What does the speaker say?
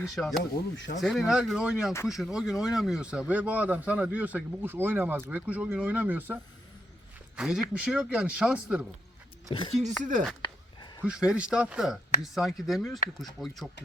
Şanstır. Ya oğlum şans Senin her gün oynayan kuşun o gün oynamıyorsa ve bu adam sana diyorsa ki bu kuş oynamaz ve kuş o gün oynamıyorsa diyecek bir şey yok yani, şanstır bu. İkincisi de kuş feriştahta. Biz sanki demiyoruz ki kuş o çok.